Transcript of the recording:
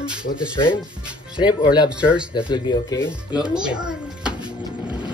Want the shrimp? Shrimp or lobsters, that will be okay. Okay.